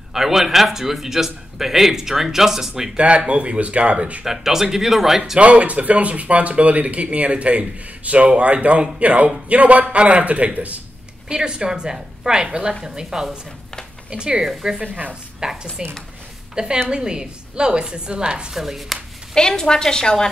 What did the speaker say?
I wouldn't have to if you just behaved during Justice League. That movie was garbage. That doesn't give you the right to... No, it's the film's responsibility to keep me entertained. So I don't, you know what? I don't have to take this. Peter storms out. Brian reluctantly follows him. Interior, Griffin House. Back to scene. The family leaves. Lois is the last to leave. Binge watch a show on